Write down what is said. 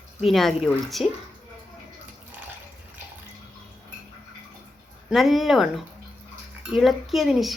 വിനാഗിരി ഒഴിച്ച് നല്ലവണ്ണം ഇളക്കിയതിന്.